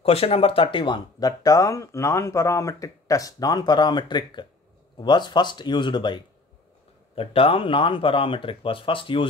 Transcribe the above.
Question number 31. The term non-parametric test, non-parametric was first used by. The term non-parametric was first used.